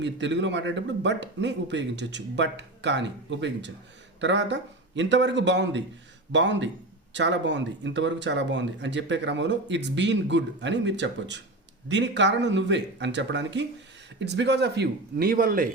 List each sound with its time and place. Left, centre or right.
0.0 s speech: right